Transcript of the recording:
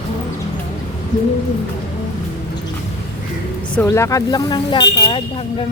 So, lakad lang ng lakad hanggang